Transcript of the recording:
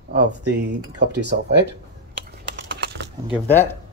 of the copper 2 sulfate and give that